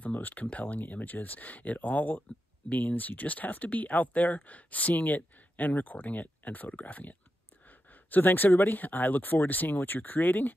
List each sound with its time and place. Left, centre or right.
0.0 s speech: left